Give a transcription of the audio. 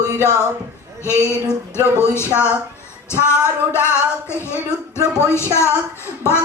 ভৈরব, হে রুদ্র বৈশাখ, ছাড়ো ডাক, হে রুদ্র বৈশাখ।